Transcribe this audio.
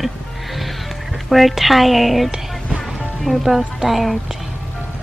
We're tired. We're both tired.